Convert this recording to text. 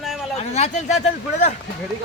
अरे जा, चल जा, चल पुढे जा.